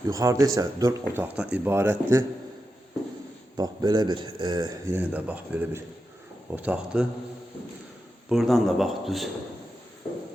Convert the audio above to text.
Yuxarıda isə 4 otaqdan ibarətdir. Bax belə bir, yenə də bax belə bir otaqdır. Buradan da bax düz.